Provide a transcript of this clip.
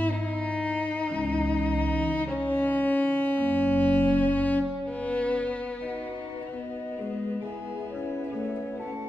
(no speech)